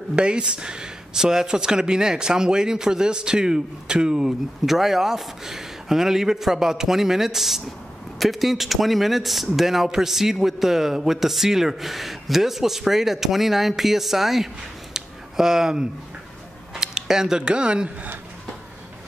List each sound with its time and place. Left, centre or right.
0.1 s speech: centre
15.0 s a sound: centre
16.7 s speech: centre